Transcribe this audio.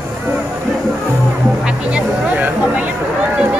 Kakinya turun, topengnya turun juga.